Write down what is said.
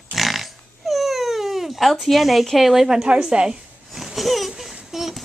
Él tiene que levantarse.